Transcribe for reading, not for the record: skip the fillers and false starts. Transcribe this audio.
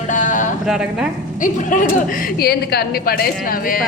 ఇప్పుడు అడగనా? ఇప్పుడు అడుగు. ఎందుకు అన్ని పడేసినావే?